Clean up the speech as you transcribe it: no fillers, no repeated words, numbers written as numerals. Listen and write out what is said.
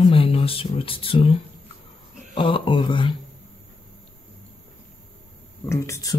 Minus root 2 all over root 2.